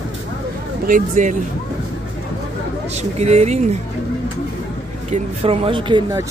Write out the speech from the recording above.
Bretzel شنو كي دايرين، كاين الفرomاج وكاين.